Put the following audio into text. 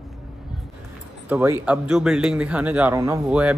तो भाई अब जो बिल्डिंग दिखाने जा रहा हूँ ना वो है।